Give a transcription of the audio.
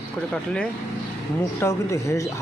করে কাটলে মুখটাও কিন্তু।